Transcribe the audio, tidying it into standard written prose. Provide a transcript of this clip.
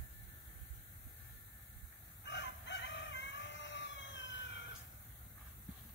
(no speech)